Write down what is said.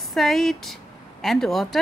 And water.